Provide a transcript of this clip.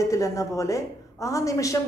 ലെന്ന പോലെ ആ നിമിഷം.